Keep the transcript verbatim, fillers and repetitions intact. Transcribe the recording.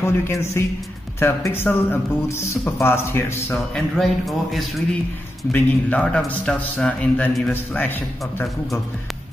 You can see the Pixel boots super fast here. So Android O is really bringing a lot of stuffs uh, in the newest flagship of the Google.